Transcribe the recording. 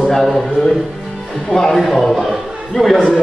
Kiszolgáló hölgy egy pohár itallal. Nyúlj azért.